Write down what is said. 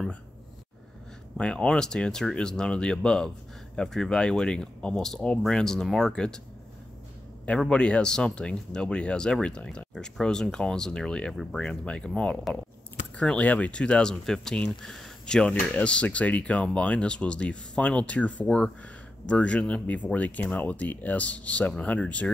My honest answer is none of the above. After evaluating almost all brands in the market, everybody has something, nobody has everything. There's pros and cons to nearly every brand, make, and model. I currently have a 2015 John Deere S680 combine. This was the final Tier 4 version before they came out with the S700 series.